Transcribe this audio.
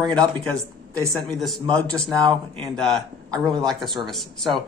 Bring it up because they sent me this mug just now, and I really like their service. So